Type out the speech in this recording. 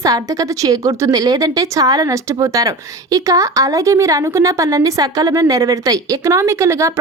సార్థకత చేకూరుతుంది. లేదంటే చాలా నష్టపోతారు. ఇక అలాగే మీరు అనుకున్న పనులన్నీ సకాలంలో నెరవేరుతాయి. ఎకనామికల్గా.